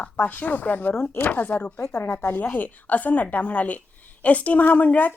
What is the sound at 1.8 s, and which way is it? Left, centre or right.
A woman's voice, left.